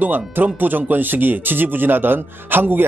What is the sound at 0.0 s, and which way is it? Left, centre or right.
Speech, right.